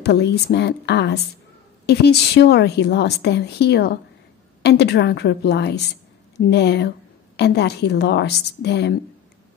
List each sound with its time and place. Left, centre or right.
0.0 s a woman's voice: left